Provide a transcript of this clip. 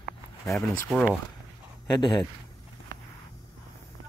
Rabbit and squirrel, head to head.